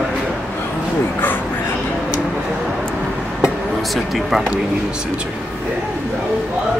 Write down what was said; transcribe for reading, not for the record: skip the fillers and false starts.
Holy crap. We'll set the broccolini in the center.